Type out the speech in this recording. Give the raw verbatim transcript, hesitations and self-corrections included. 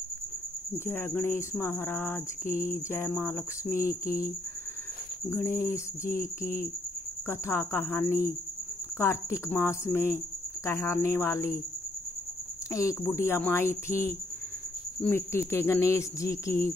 जय गणेश महाराज की जय, माँ लक्ष्मी की। गणेश जी की कथा कहानी कार्तिक मास में कहने वाली। एक बुढ़िया माई थी, मिट्टी के गणेश जी की।